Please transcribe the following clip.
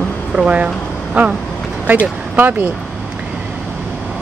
For a while. Oh, I do. Bobby.